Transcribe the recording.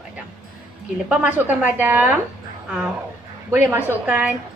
Badam. Okey, lepas masukkan badam, boleh masukkan.